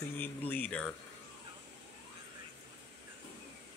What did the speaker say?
Team leader.